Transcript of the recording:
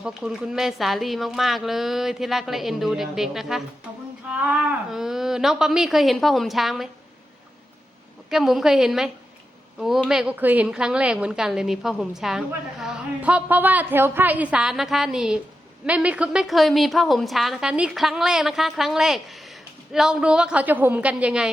พระคุณคุณแม่สาลีมากๆเลย ที่รักและเอ็นดูเด็ก ๆ นะคะ ขอบคุณค่ะ เออน้องปั๊มมี่เคยเห็นผ้าห่มช้างไหมแก้มบุ๋มเคยเห็นไหมโอ้แม่ก็เคยเห็นครั้งแรกเหมือนกันเลยนี่ผ้าห่มช้าง นึกว่าจะเขาให้ เพราะว่าแถวภาคอีสานนะคะ นี่ไม่เคยมีผ้าห่มช้างนะคะ นี่ครั้งแรกนะคะ ครั้งแรก ลองดูว่าเขาจะห่มกันยังไง